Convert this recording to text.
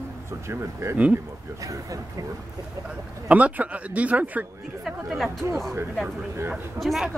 So Jim and Patty came up yesterday for a tour. I'm not trying. These aren't trick. Juste à côté de la tour de la télé. Juste à